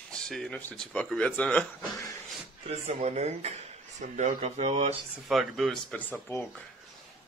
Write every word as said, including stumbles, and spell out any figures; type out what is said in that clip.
Și nu știu ce fac cu viața mea. Trebuie să mănânc, să-mi beau cafeaua și să fac duș, sper să apuc.